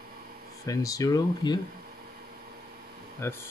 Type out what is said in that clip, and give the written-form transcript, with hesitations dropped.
Fan 0 here. I've